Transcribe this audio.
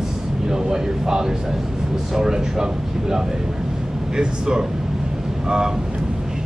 You know what your father says. Is Mesora trump Kibbud Av V'Eim? Here's the story.